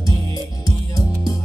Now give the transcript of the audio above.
មេគ្នា។